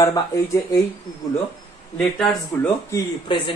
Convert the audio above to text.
বা এই যে এইগুলো লেটার্স গুলো কি রিপ্রেজেন্ট।